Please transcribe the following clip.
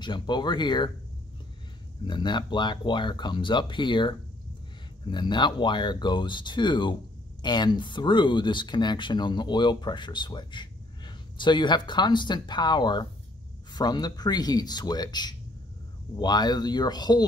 Jump over here, and then that black wire comes up here, and then that wire goes to and through this connection on the oil pressure switch. So you have constant power from the preheat switch while you're holding.